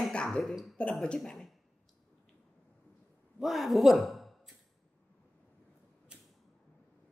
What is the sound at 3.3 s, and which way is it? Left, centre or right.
A man's voice, centre.